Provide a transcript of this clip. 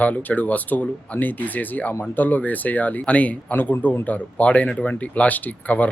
చెడు వస్తువులు అన్ని తీసేసి ఆ మంటల్లో వేసేయాలి అని అనుకుంటూ ఉంటారు. పాడైనటువంటి ప్లాస్టిక్ కవర్.